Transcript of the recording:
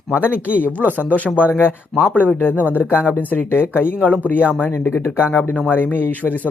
மதனிக்கு எவ்வளோ சந்தோஷம் பாருங்க, மாப்பிள்ளை வீட்டுல இருந்து வந்திருக்காங்க அப்படின்னு சொல்லிட்டு கையுங்காலும் புரியாம நின்றுகிட்டு இருக்காங்க அப்படின்னு மாதிரியுமே ஈஸ்வரி.